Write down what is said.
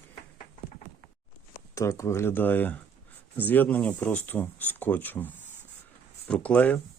Так виглядає з'єднання, просто скотчем проклеїв.